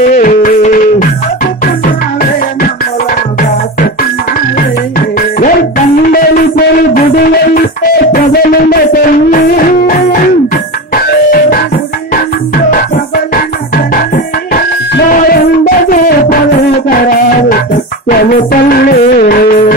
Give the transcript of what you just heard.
బండలి గుడివైతే ప్రబలిన తల్లి, సత్యము తల్లి.